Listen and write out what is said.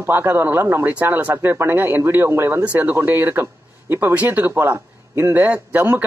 பார்க்காதவங்களும் நம்முடைய சேனலை சப்ஸ்கிரைப் பண்ணுங்க. என் வீடியோ உங்களை வந்து சேர்ந்து கொண்டே இருக்கும். இப்ப விஷயத்துக்கு போலாம். இந்த ஜம்மு